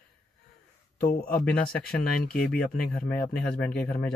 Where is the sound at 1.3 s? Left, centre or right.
Left.